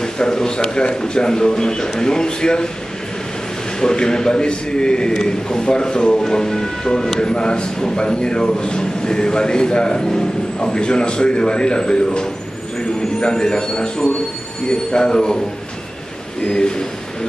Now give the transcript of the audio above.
Estar todos acá escuchando nuestras denuncias, porque me parece, comparto con todos los demás compañeros de Varela, aunque yo no soy de Varela, pero soy un militante de la zona sur y he estado en